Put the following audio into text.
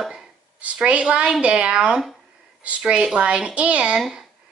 Straight line down, straight line in.